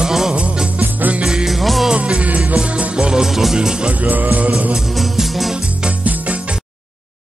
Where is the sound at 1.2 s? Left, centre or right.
Centre.